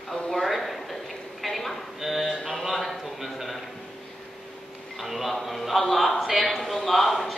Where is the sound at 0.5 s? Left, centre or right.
Centre.